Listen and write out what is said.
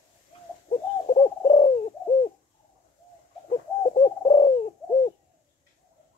(no speech)